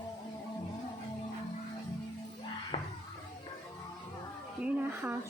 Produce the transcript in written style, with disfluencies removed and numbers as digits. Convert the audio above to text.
นี่นะคะ